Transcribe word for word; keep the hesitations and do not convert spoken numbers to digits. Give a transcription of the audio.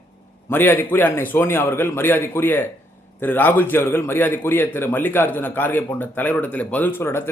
மரியாதைக்குரிய அன்னை சோனியா அவர்கள், மரியாதைக்குரிய திரு ராகுல்ஜி அவர்கள், மரியாதைக்குரிய திரு மல்லிகார்ஜுன கார்கே போன்ற தலைவரிடத்தில் பதில் சொல்ற இடத்துல.